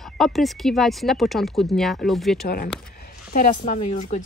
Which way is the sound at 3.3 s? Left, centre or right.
Left.